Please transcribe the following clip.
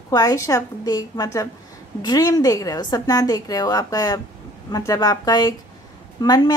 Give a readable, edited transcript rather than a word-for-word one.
ख्वाहिश आप देख, मतलब ड्रीम देख रहे हो, सपना देख रहे हो, आपका मतलब आपका एक मन में।